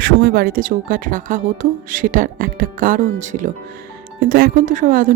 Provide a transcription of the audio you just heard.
সময় বাড়িতে চৌকাঠ রাখা হতো, সেটার একটা কারণ ছিল, কিন্তু এখন তো সব আধুনিক।